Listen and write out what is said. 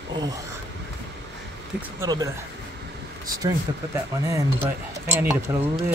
Oh, takes a little bit of strength to put that one in, but I think I need to put a little.